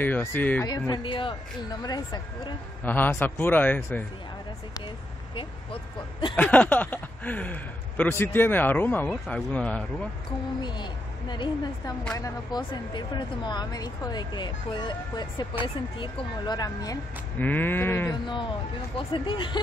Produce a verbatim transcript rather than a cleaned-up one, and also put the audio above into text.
Así Había como aprendido el nombre de Sakura. Ajá, Sakura ese. Sí, ahora sé que es ¿qué? 벚꽃. Pero sí tiene aroma, amor, ¿alguna aroma? Como mi nariz no es tan buena, no puedo sentir, pero tu mamá me dijo de que puede, puede- se puede sentir como olor a miel, Mm. pero yo no, yo no puedo sentir.